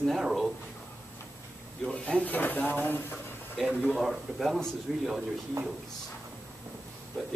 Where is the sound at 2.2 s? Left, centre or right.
Left.